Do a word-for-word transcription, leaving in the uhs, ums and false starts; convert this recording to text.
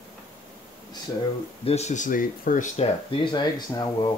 So this is the first step. These eggs now will